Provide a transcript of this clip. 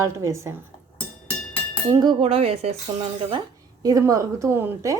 Salt వేసాను, ఇంగు కూడా వేసేసుకున్నాను కదా. ఇది మరుగుతూ ఉంటే.